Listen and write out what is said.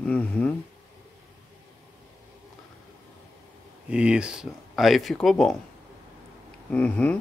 Isso. Aí ficou bom.